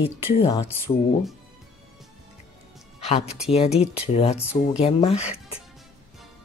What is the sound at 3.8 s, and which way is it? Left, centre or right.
Speech, centre.